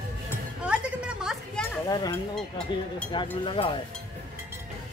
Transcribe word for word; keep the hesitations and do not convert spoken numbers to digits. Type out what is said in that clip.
आज तक मेरा मास्क गया ना। पड़ा रहने दो, कहीं साइड में लगा है।